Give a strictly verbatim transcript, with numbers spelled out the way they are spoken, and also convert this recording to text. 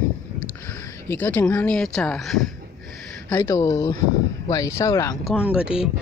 而家剩返呢一紮喺度維修欄杆嗰啲。